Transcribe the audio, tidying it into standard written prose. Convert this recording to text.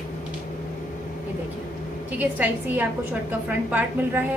ये देखिए, ठीक है, इस टाइप से ये आपको शर्ट का फ्रंट पार्ट मिल रहा है।